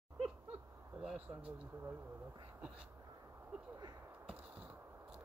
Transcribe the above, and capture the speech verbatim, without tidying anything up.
The last time wasn't the right way though.